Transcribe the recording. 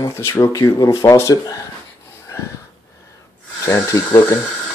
With this real cute little faucet. It's antique looking.